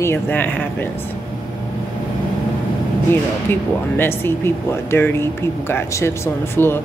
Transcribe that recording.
Any of that happens. You know, people are messy, people are dirty, people got chips on the floor.